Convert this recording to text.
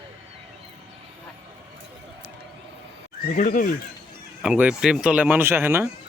আমগো এই প্রেম তলায় মানুষ আহে না?